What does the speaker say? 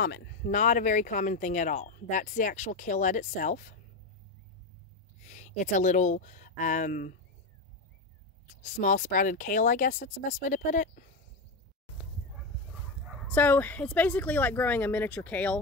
Not a very common thing at all. That's the actual Kalette itself. It's a little small sprouted kale, I guess that's the best way to put it. So it's basically like growing a miniature kale.